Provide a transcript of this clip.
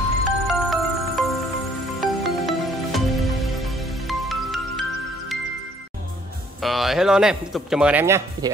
Hello anh em, tiếp tục chào mừng anh em nhé. Thì.